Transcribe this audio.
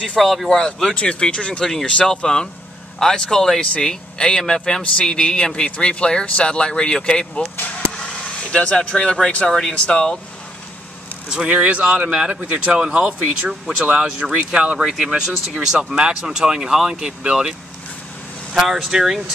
For all of your wireless Bluetooth features, including your cell phone, ice cold AC, AM, FM, CD, MP3 player, satellite radio capable. It does have trailer brakes already installed. This one here is automatic with your tow and haul feature, which allows you to recalibrate the emissions to give yourself maximum towing and hauling capability. Power steering,